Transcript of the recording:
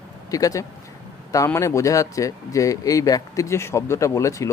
ঠিক আছে, তার মানে বোঝা যাচ্ছে যে এই ব্যক্তির যে শব্দটা বলেছিল।